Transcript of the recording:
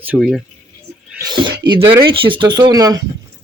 Працює. І, до речі, стосовно.